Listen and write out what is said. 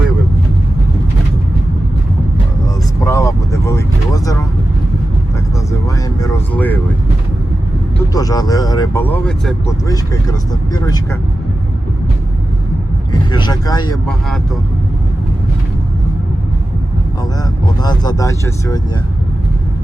Справа буде велике озеро, так називаємо Розливи. Тут теж риба ловиться, і плотвичка, і краснопірочка, і хижака є багато. Але у нас задача сьогодні.